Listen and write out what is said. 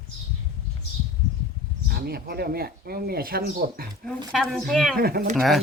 แม่พอแล้วแม่ แม่ชันโพด ชันแฮง มัน นะ